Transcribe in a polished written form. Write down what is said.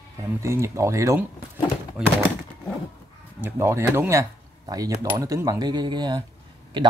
Em tí nhiệt độ thì đúng. Ôi dồi, nhiệt độ thì nó đúng nha. Tại vì nhiệt độ nó tính bằng cái.